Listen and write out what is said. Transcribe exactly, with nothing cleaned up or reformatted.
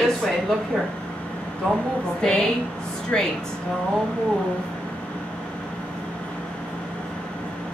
This way, look here. Don't move, okay? Stay straight. Don't move.